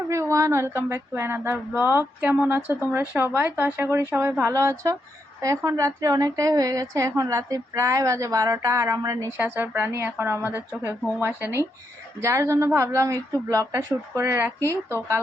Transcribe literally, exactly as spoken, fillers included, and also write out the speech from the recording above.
Everyone, welcome back to another vlog. কেমন আছো তোমরা সবাই? তো আশা করি সবাই ভালো আছো। তো এখন রাত্রি অনেকটাই হয়ে গেছে, এখন রাত্রি প্রায় বাজে বারোটা, আর আমরা নিশাচর প্রাণী, এখন আমাদের চোখে ঘুম আসেনি, যার জন্য ভাবলাম একটু ব্লগটা শ্যুট করে রাখি। তো কাল।